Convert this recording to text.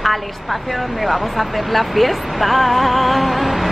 Al espacio donde vamos a hacer la fiesta.